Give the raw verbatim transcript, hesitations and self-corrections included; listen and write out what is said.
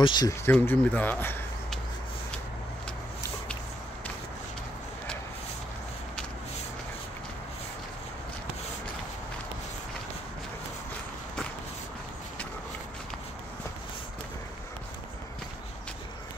도시 경주입니다.